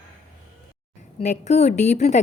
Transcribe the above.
Neck డీప్ని.